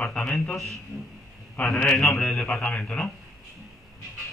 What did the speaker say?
Departamentos, para tener el nombre del departamento, ¿no?